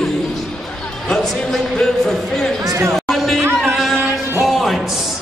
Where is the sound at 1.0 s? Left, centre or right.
Centre.